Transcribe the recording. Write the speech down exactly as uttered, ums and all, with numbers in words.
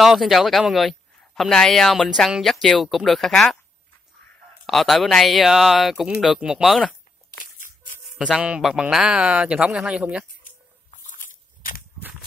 Hello, xin chào tất cả mọi người. Hôm nay mình săn giấc chiều cũng được khá khá. Ờ, tại bữa nay cũng được một mớ nè. Mình săn bằng bằng ná truyền thống nha, ná truyền thống nhé.